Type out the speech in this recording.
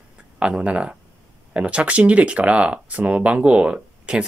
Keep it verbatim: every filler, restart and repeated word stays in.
あの、なんだ、あの、着信履歴から、その番号を検